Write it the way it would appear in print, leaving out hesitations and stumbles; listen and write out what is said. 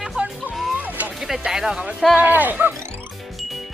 คนพูด ผมคิดในใจแล้วครับ ใช่